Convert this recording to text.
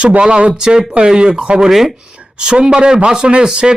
বলা হচ্ছে এই খবরে, সোমবারের ভাষণে শেখ